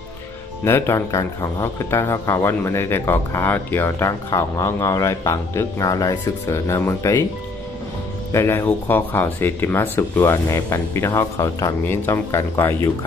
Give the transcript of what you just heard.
ၼႂ်းတွၼ်ႈၵၢၼ်ၶၢဝ်ႇငၢဝ်းၶိုၵ်ႉတွၼ်းႁဝ်းၶႃႈ ဝၼ်းမိူဝ်ႈၼႆႉတႄႉၵေႃႈ ၶႃႈႁဝ်းတေဢဝ်တင်းၶၢဝ်ႇငၢဝ်း ငဝ်းလၢႆးပၢင်တိုၵ်း ငဝ်းလၢႆးသိုၵ်းသိူဝ်ၼႂ်းမိူင်းတႆး လၢႆလၢႆႁူဝ်ၶေႃႈၶၢဝ်ႇသေ တေမႃးသိုပ်ႇလူၼႄပၼ်ပီႈၼွင်ႉႁဝ်းၶဝ် ထွမ်ႇငိၼ်းၸွမ်းၵၼ်ၵႂႃႇယူႇၶႃႈ။